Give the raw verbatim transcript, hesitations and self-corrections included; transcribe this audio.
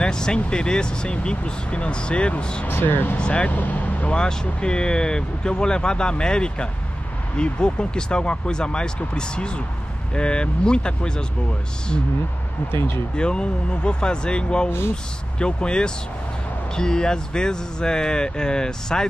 Né? Sem interesse, sem vínculos financeiros. Certo. Certo? Eu acho que o que eu vou levar da América e vou conquistar alguma coisa a mais que eu preciso, é muitas coisas boas. Uhum, entendi. Eu não, não vou fazer igual uns que eu conheço, que às vezes é, é, sai.